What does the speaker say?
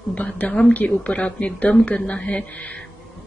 बादाम के ऊपर आपने दम करना है।